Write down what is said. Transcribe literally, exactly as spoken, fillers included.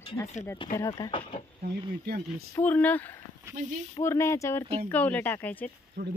असू द्यात. तर हो का, पूर्ण म्हणजे पूर्ण ह्याच्यावरती कौलं टाकायचे. थोडे.